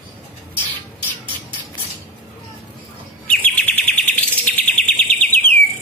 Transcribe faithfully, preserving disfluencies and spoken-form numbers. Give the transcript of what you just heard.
(no speech)